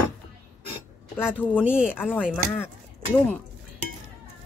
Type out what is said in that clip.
ปลาทูนี่อร่อยมาก นุ่ม